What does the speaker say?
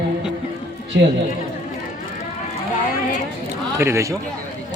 6000. ફરી દઈશું.